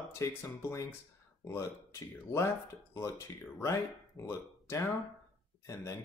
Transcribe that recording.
Take some blinks, look to your left, look to your right, look down, and then